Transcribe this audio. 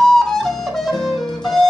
(no speech)